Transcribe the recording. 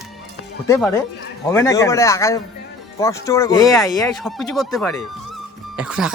হতে পারে, হবে না কেন? আকাশ কষ্ট করে। এআই সবকিছু করতে পারে এখন।